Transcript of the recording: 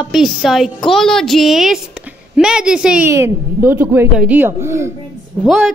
Psychologist, medicine. That's a great idea. What?